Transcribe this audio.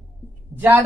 ज्यादा।